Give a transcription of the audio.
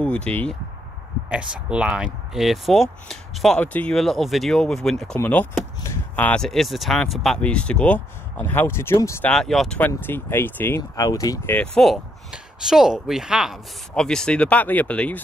Audi S-Line A4. Just thought I'd do you a little video with winter coming up, as it is the time for batteries to go, on how to jumpstart your 2018 Audi A4. So we have, obviously, the battery, I believe, is